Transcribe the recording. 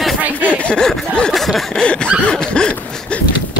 Right here. No.